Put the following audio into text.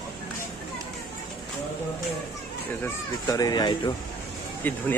ভিতৰ এৰিয়া এইটো কি ধুনীয়া।